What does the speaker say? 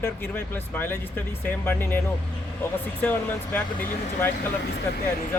లీటర్కి 20 plus mileage ఇస్తుంది. Same బండి నేను ఒక 6-7 మంత్స్ బ్యాక్ ఢిల్లీ నుంచి వైట్ కలర్ తీసుకొస్తే.